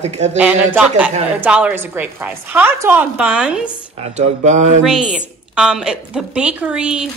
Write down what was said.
At the And $1 is a great price. Hot dog buns. Hot dog buns. Great. The bakery.